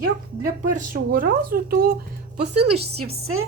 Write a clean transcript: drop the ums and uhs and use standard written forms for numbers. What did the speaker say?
Як для першого разу, то посилочці все.